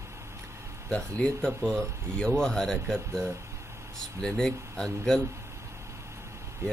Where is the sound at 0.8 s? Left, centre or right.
Centre.